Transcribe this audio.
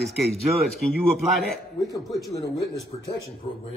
This case. Judge, can you apply that? We can put you in a witness protection program.